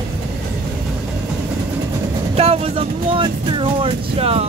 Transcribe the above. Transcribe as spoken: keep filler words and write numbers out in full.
That was a monster horn show.